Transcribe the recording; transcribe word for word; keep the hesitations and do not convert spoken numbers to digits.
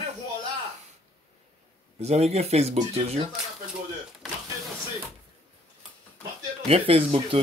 Mezanmi, gen Facebook toujou? Gen Facebook toujou?